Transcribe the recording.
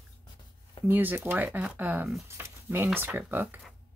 Music manuscript book.